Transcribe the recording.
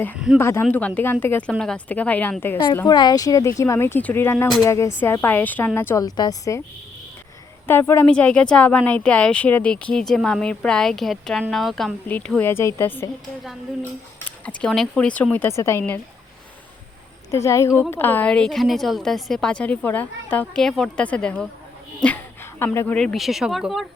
বাদাম দোকান থেকে আনতে গেছিলাম না গাছ থেকে বাইরে আনতে গেছিলাম। তারপর আয়াসিরা দেখি মামির খিচুড়ি রান্না হইয়া গেছে আর পায়েস রান্না চলতেছে। তারপর আমি জায়গা চা বানাইতে আয়াসিরা দেখি যে মামির প্রায় ঘেট রান্নাও কমপ্লিট হইয়া যাইতাছে। আজকে অনেক পরিশ্রম হইতাছে তাইনের। তো যাই হোক, আর এখানে চলতেছে পাচারি পড়া, তাও কে পড়তাছে দেখো, আমরা ঘরের বিশেষজ্ঞ।